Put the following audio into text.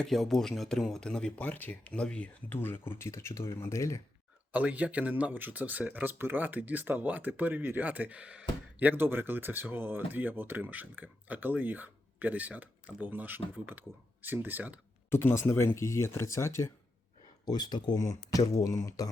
Як я обожнюю отримувати нові партії, нові дуже круті та чудові моделі. Але як я ненавиджу це все розбирати, діставати, перевіряти. Як добре, коли це всього дві або три машинки, а коли їх 50, або в нашому випадку 70. Тут у нас новенькі є 30, ось в такому червоному та